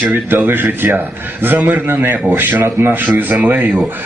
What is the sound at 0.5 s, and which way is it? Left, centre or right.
A man's voice, right.